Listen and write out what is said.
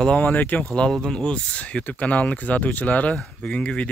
Assalomu alaykum, Hiloliddin Uz YouTube kanalini kuzatuvchilari. Bugungi